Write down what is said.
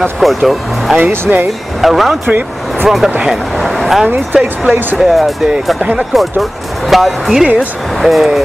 Culture, and it's named A Round Trip from Cartagena. And it takes place the Cartagena culture, but it is